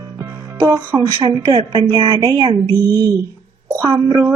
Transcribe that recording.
ตัวของฉันเกิดปัญญาได้อย่างดี ความรู้